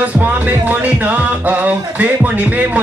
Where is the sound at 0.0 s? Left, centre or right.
Right.